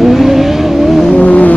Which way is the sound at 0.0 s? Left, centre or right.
Centre.